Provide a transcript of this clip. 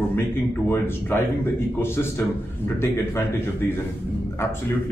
Making towards driving the ecosystem to take advantage of these. And absolutely.